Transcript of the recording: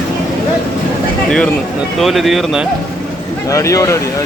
തീർന്ന് നെത്തോലി തീർന്നേ. അടിയോടടി.